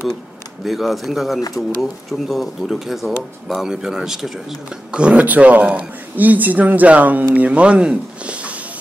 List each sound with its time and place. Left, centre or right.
0.7 s speech: centre